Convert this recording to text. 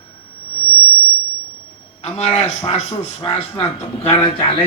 અમારા શ્વાસોશ્વાસના ધબકારા ચાલે.